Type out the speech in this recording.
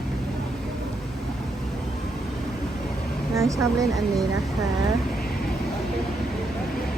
นางชอบเล่นอันนี้นะคะ